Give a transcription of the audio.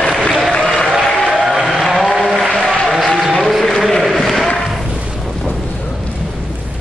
Ron Hall versus Wilson Reeves.